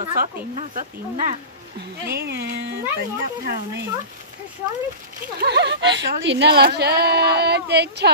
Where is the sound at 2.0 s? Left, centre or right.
Right.